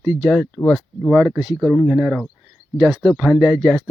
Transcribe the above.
जास्त वाढ कशी करून घेणार आहोत. जास्त फांद्या, जास्त.